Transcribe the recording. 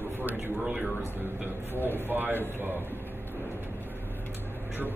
Referring to earlier is the 405 trip.